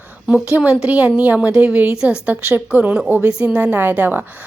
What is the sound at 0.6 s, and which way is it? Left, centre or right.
A woman's voice, centre.